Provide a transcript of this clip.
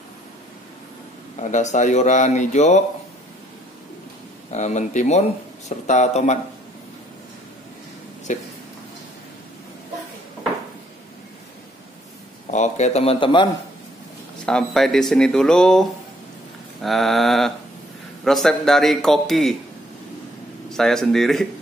Ada sayuran hijau, mentimun, serta tomat. Sip. Oke teman-teman, sampai di sini dulu resep dari koki saya sendiri.